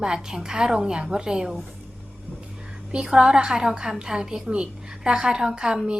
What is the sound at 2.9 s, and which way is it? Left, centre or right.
A woman's voice, centre.